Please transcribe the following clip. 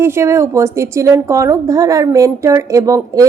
হিসেবে উপস্থিত ছিলেন কনকধারার মেন্টর এবং